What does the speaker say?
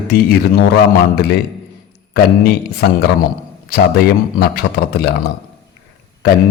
1200-ാം ആണ്ടിലെ കന്നി സംക്രമം ചതയം നക്ഷത്രത്തിലാണ്. കന്നി.